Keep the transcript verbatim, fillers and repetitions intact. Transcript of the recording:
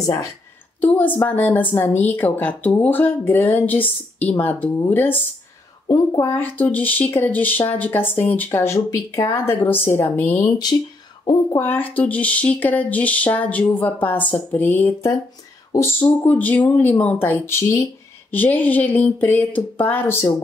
Duas bananas nanica ou caturra, grandes e maduras, um quarto de xícara de chá de castanha de caju picada grosseiramente, um quarto de xícara de chá de uva passa preta, o suco de um limão Tahiti, gergelim preto para o seu